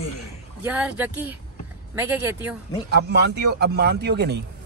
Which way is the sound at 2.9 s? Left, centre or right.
Right.